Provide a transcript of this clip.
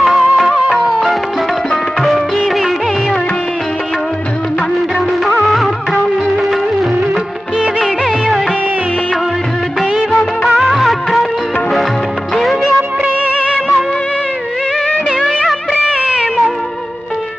ഇവിടെയൊരേ ഒരു മന്ത്രം മാത്രം, ഇവിടെയൊരേ ഒരു ദൈവം മാത്രം. ദിവ്യപ്രേമം, ദിവ്യപ്രേമം.